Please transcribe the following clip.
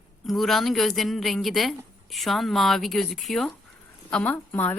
Buğra'nın gözlerinin rengi de şu an mavi gözüküyor. Ama mavi.